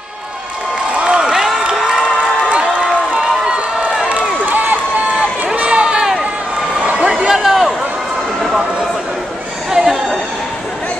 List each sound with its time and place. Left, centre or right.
0.9 s crowd: right
2.5 s run: right
4.5 s crowd: right
5.7 s run: right
6.8 s a sound: right
7.1 s a sound: centre
9.7 s chatter: centre